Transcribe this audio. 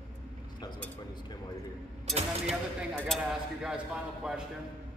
Just have as much fun as you can while you're here. And then the other thing I got to ask you guys, final question.